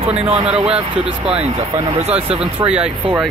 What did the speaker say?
29 Meadow Ave, Coopers Plains. Our phone number is 0738 48.